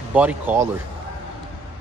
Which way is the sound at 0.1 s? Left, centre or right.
Centre.